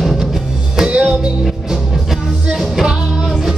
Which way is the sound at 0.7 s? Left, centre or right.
Centre.